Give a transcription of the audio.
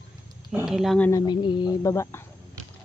Kaya kailangan namin ibaba.